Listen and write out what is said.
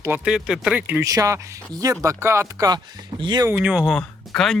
Платити, три ключа, є докатка, є у нього.